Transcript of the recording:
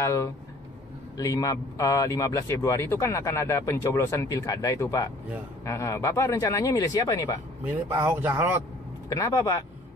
15 Februari itu kan akan ada pencoblosan pilkada itu, Pak. Ya. Bapak rencananya milih siapa nih, Pak? Milih Pak Ahok Djarot. Kenapa, Pak?